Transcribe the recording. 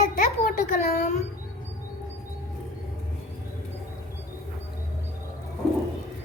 போட்டுக்கலாம்.